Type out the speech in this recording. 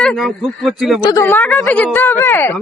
খুব করছিল। তো তোমাকে তো যেতে হবে।